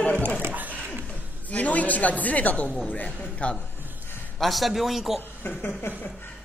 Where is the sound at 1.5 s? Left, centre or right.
Left.